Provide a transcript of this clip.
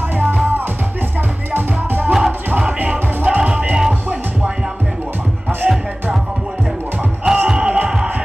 This Caribbean daughter. Watch it, mommy. Tell me. When she wine and bend over, I she make Bravo boy turn over.